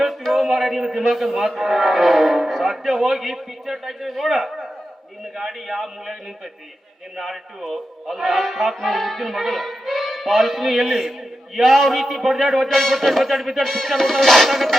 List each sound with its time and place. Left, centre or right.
0.3 s a man's voice: centre
8.0 s a man's voice: centre